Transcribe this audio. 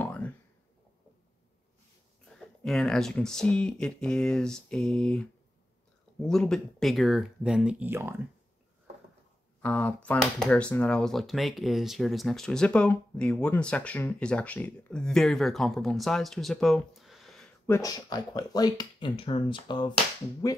On. And as you can see, it is a little bit bigger than the Eonon. Final comparison that I always like to make is here it is next to a Zippo. The wooden section is actually very, very comparable in size to a Zippo, which I quite like in terms of width.